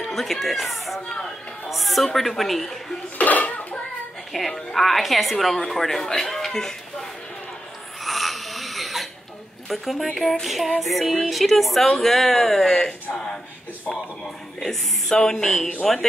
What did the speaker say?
Look at this. Super duper neat. I can't see what I'm recording, but look at my girl Cassie. She did so good. It's so neat. One thing.